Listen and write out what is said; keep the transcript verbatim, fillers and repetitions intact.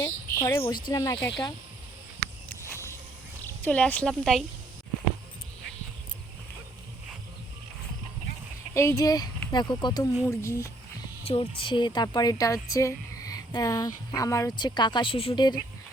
ঘরে বসেছিলাম একা একা, চলে আসলাম তাই। এই যে দেখো কত মুরগি চড়ছে। তারপর এটা হচ্ছে আমার হচ্ছে কাকা শ্বশুরের।